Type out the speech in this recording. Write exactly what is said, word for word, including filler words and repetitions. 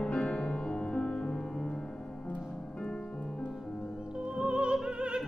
Dove